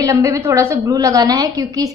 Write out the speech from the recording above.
लंबे में थोड़ा सा ग्लू लगाना है क्योंकि।